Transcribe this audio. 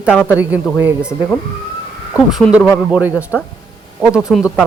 তাড়াতাড়ি কিন্তু হয়ে গেছে। দেখুন খুব সুন্দরভাবে বড়ই গাছটা কত সুন্দর।